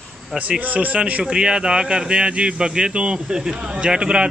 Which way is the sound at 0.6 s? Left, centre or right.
Right.